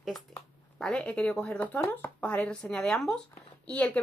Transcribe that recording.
Este, ¿vale? He querido coger dos tonos, os haré reseña de ambos. Y el que